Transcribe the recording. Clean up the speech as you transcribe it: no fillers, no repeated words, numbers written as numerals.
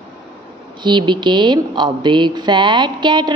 He became a big fat.